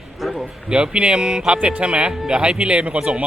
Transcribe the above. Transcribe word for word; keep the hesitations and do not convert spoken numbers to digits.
ครับผม เดี๋ยวพี่เนมพับเสร็จใช่ไหมเดี๋ยวให้พี่เลเป็นคนส่งมอบ